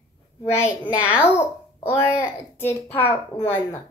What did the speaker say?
Right now, or did part one look?